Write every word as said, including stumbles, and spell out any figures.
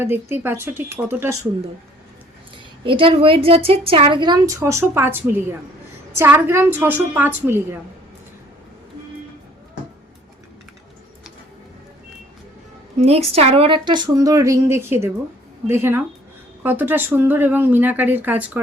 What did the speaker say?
দেখতেই পাচ্ছ ঠিক কতটা সুন্দর। এটার ওয়েট যাচ্ছে চার গ্রাম ছশো পাঁচ মিলিগ্রাম, চার গ্রাম ছশো পাঁচ মিলিগ্রাম। নেক্সট আরও আর একটা সুন্দর রিং দেখিয়ে দেবো, দেখে নাও কতটা সুন্দর এবং মিনাকারির কাজ করা।